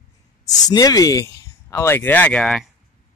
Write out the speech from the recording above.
Snivy. I like that guy.